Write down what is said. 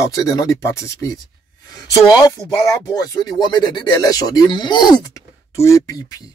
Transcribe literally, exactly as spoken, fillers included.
Out, say they not they participate. So all Fubara boys, when they want me they did the election, they moved to A P P.